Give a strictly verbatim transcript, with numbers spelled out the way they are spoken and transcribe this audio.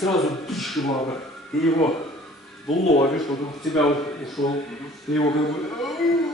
Сразу пш, его обратно. Ты его ловишь, вот он в тебя ушел, ты его как бы.